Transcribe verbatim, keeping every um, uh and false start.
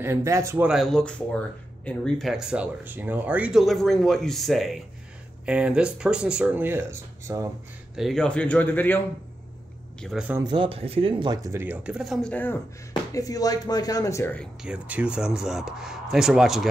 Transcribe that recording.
And that's what I look for in repack sellers. You know, are you delivering what you say? And this person certainly is. So there you go. If you enjoyed the video, give it a thumbs up. If you didn't like the video, give it a thumbs down. If you liked my commentary, give two thumbs up. Thanks for watching, guys.